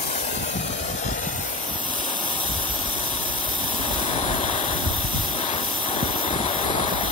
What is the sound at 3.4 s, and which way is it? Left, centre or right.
Vehicle, centre.